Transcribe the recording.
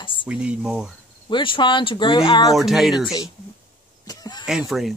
We need more. We're trying to grow our community. Taters. And friends.